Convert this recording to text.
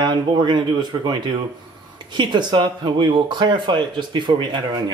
And what we're going to do is we're going to heat this up, and we will clarify it just before we add our onion.